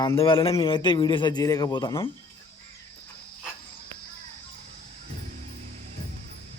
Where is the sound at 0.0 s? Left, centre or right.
Centre.